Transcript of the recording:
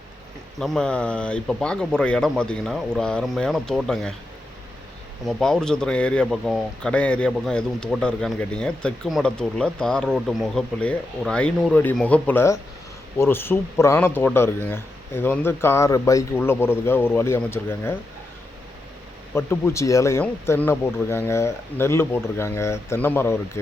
நம்ம இப்போ பார்க்க போகிற இடம் பார்த்திங்கன்னா ஒரு அருமையான தோட்டங்க. நம்ம பாவூர்சத்திரம் ஏரியா பக்கம், கடையம் ஏரியா பக்கம் எதுவும் தோட்டம் இருக்கான்னு கேட்டிங்க. தெற்கு மடத்தூரில் தார் ரோட்டு முகப்புலேயே ஒரு 500 அடி முகப்பில் ஒரு சூப்பரான தோட்டம் இருக்குங்க. இது வந்து காரு பைக் உள்ளே போகிறதுக்காக ஒரு வழி அமைச்சிருக்காங்க. பட்டுப்பூச்சி இலையும் தென்னை போட்டிருக்காங்க, நெல் போட்டிருக்காங்க, தென்னை மரம் இருக்குது.